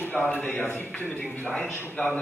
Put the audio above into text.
Schublade der Jahr siebte mit den kleinen Schubladen.